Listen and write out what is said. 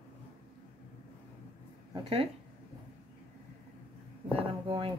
Okay. Then I'm going